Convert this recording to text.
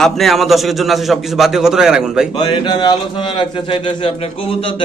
আপনি আমার দর্শকের জন্য আছে সবকিছু বাদ দিয়ে কত টাকা রাখবেন ভাই? ভাই এটা আমি আলোচনা রাখতে চাইতেছি, আপনি কবুতর।